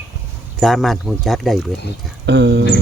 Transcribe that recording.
สามารถฮู้จักได้เบิดไหมจ้ะ เออ